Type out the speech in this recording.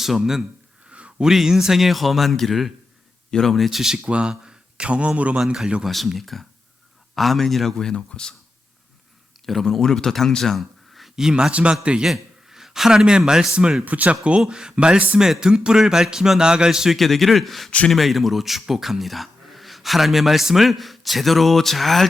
수 없는 우리 인생의 험한 길을 여러분의 지식과 경험으로만 가려고 하십니까? 아멘이라고 해놓고서 여러분, 오늘부터 당장 이 마지막 때에 하나님의 말씀을 붙잡고 말씀의 등불을 밝히며 나아갈 수 있게 되기를 주님의 이름으로 축복합니다. 하나님의 말씀을 제대로 잘